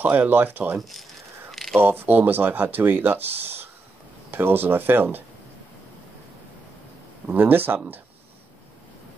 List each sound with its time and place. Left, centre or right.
0.0 s speech: right
0.7 s speech: centre
1.5 s a sound: centre
1.8 s speech: right
7.2 s speech: right